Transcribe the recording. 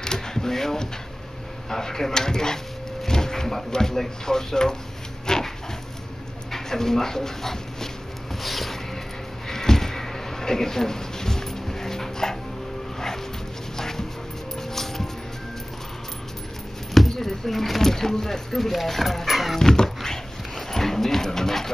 Male, African American, about the right leg torso, heavily muscled. I think it's him. These are the same kind of tools that scuba dive class found. You'd need them to make.